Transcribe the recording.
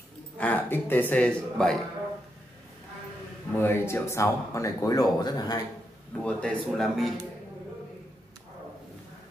XTC 7 10,6 triệu, con này cối lổ rất là hay, đua Tsunami.